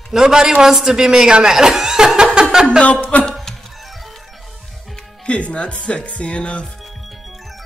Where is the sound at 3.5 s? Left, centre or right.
Centre.